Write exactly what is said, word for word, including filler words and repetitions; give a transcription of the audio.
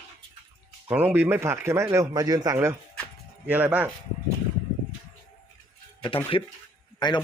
ของน้องบีมไม่ผักใช่ไหมเร็วมายืนสั่งเร็ว มีอะไรบ้าง ไปทำคลิปไอ้น้อง